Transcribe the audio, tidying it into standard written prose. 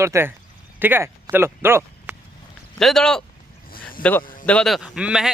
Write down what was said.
दौड़ते हैं, ठीक है? चलो दौड़ो, जल्दी दौड़ो। देखो देखो देखो,